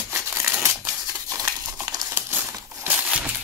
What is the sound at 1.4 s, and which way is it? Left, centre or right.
Crumpling, right.